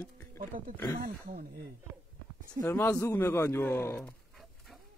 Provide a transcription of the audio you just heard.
Oto te man khon e. Sir ma zu me ka njo.